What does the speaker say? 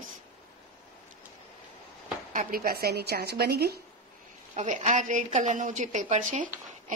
આપણી પાસે એની ચાંચ બની ગઈ. હવે આ રેડ કલરનો જે પેપર છે.